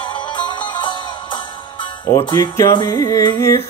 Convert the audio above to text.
Ό,τι κι αν.